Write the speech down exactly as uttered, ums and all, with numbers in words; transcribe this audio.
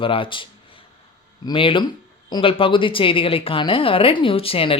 செல்வராஜ். மேலும் உங்கள் பகுதி செய்திகளைக்கான red news channel.